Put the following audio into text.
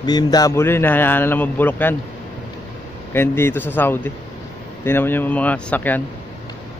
BMW, hinahayaan na lang mabulok yan. Kaya dito sa Saudi. Tingnan mo yung mga sasakyan.